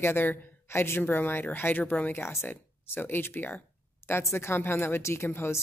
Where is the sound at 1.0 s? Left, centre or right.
Left.